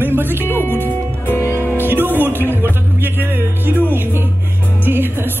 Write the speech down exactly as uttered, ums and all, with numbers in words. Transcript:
Imba kidogo tu. Kidogo tu, watakupiga kelele kidogo. Ndio.